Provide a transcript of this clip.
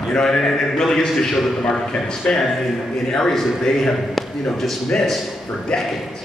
You know, and it really is to show that the market can expand in areas that they have, you know, dismissed for decades.